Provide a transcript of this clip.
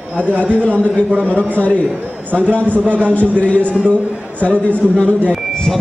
అతిథులందరికీ కూడా మరొకసారి సంక్రాంతి శుభాకాంక్షలు తెలియజేసుకుంటూ సెలవు తీసుకుంటున్నాను. జై.